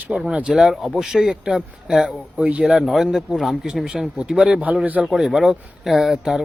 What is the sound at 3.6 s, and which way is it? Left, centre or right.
Speech, centre.